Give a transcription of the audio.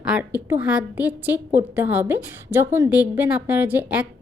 আর একটু হাত দিয়ে চেক করতে হবে। যখন দেখবেন আপনারা যে এক